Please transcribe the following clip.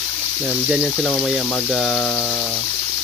Yan, dyan yan sila mamaya mag